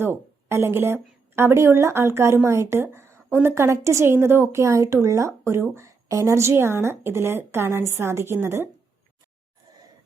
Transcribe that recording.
അല്ലെങ്കിൽ അവിടെയുള്ള ആൾക്കാരുമായിട്ട് ഒന്ന് കണക്ട് ചെയ്യുന്നതോ ഒക്കെ ആയിട്ടുള്ള ഒരു എനർജിയാണ് ഇതിൽ കാണാൻ സാധിക്കുന്നത്.